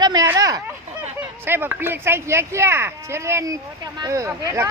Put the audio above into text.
ด้อแม่เด้อ ใส่บักพริก ใส่เขียเขียเชเลน เออ แล้วก